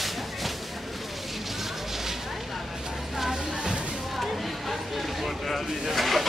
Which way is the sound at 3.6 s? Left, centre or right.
Right.